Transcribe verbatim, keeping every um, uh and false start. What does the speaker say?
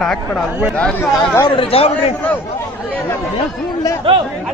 ಹಾಕ್ಬೇಡ. ಜಾಗ ಬಿಡ್ರಿ, ಜಾಗ ಬಿಡ್ರಿ.